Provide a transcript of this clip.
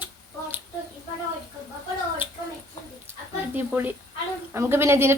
അടിപൊളി. നമുക്ക് പിന്നെ ഇതിന്.